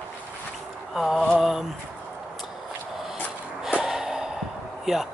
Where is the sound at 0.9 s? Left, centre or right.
Centre.